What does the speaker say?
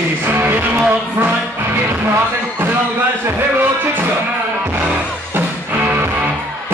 Get them all up front, get them rocking, and all the guys say, hey, where all the chicks go?